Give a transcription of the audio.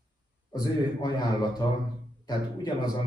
Az ő ajánlata, tehát ugyanaz,